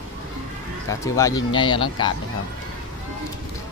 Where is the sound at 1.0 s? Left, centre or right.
Centre.